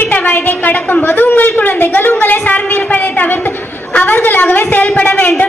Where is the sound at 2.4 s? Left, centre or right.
Left.